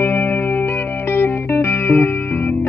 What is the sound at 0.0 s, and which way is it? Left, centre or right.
Music, left.